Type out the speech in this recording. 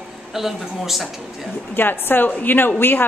A little bit more settled, yeah. Yeah, so, you know, we have